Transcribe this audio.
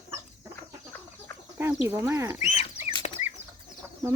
ทางพี่บ่มา